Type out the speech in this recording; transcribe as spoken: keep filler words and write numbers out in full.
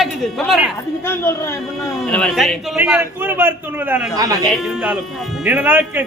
இருக்குது, சும்மா. அதுக்கு தான் சொல்றேன் எப்படின்னா. இளவரசி. சரி, சொல்லுப்பா. நீங்கள் கூறுமாறு உண்மைதான். ஆமாங்க. இருந்தாலும் நீண்ட நாட்கள்.